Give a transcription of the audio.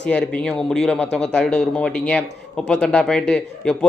இருப்பீங்க. உங்கள் முடிவில் மற்றவங்க தலையிட விரும்ப மாட்டீங்க. 32ஆ பாயிண்ட்டு. எப்போ.